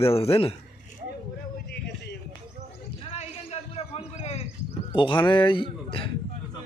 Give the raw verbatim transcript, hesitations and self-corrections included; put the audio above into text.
দেওয়া যাবে, তাই না? ওখানে।